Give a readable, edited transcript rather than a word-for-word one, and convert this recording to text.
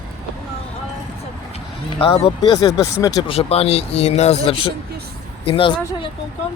No, ale co? A bo pies jest bez smyczy, proszę pani, i nas Ten pies stwarza jakąkolwiek.